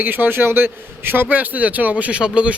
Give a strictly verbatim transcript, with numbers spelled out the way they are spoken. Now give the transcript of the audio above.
সরাসরি আমাদের শপে আসতে যাচ্ছেন, অবশ্যই সব লোকেশন।